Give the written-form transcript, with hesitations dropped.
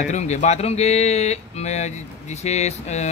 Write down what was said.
Bathroom के जिसे।